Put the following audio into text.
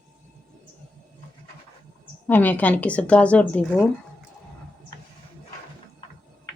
আমি এখানে কিছু গাজর দিব।